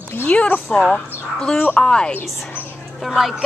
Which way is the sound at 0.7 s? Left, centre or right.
Centre.